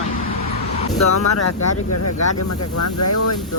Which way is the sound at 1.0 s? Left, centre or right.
Left.